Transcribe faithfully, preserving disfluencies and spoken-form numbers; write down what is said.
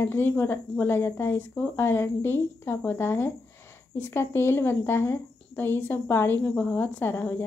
अरंडी बोला जाता है इसको, अरंडी का पौधा है, इसका तेल बनता है। तो ये सब बाड़ी में बहुत सारा हो जाता।